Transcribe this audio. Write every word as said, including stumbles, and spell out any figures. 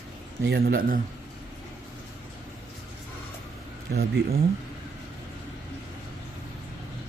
Ayan, wala na. Grabe, oh.